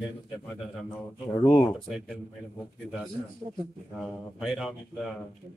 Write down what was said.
ಜಮಾದಾರ್ ಅನ್ನೋರು motor cycle ಮೇಲೆ ಹೋಗ್ತಿದ್ದಾಗ fire arm ಇಂದ.